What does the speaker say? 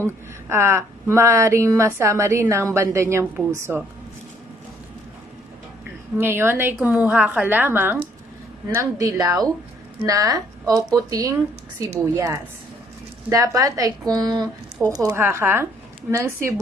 Maaaring masama rin ang banda niyang puso. Ngayon ay kumuha ka lamang ng dilaw na o puting sibuyas. Dapat ay kung kukuha ka ng sibuyas,